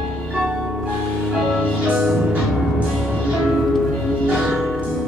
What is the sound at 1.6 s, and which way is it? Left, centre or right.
Music, right.